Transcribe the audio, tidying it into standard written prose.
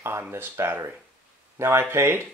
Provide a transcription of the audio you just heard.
on this battery. Now I paid